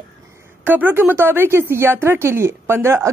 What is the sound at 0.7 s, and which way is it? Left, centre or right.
A woman's voice, centre.